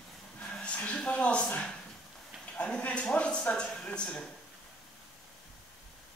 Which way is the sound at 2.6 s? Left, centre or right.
Left.